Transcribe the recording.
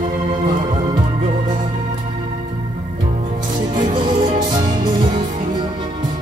Para no llorar, se quedó en silencio.